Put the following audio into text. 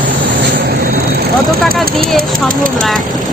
অত টাকা দিয়ে সম্ভব নয়।